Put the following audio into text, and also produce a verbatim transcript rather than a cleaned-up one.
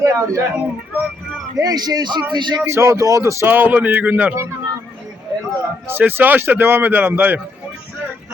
Her şey için teşekkür Sağ oldu, oldu. Sağ olun, iyi günler. Sesi aç da devam edelim dayı.